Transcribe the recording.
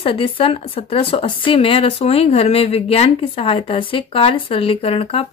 सदी सन 1780 में रसोई घर में विज्ञान की सहायता से कार्य सरलीकरण का